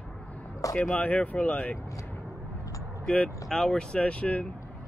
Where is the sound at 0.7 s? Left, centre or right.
Centre.